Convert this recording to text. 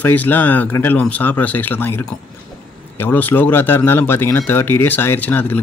சைஸ்லாம் கிரிண்டல் warm சாப்பிட்ற சைஸில் தான் இருக்கும். எவ்வளோ ஸ்லோ க்ரோத்தாக இருந்தாலும் பார்த்தீங்கன்னா 30 டேஸ் ஆயிடுச்சுன்னா அதுக்கு.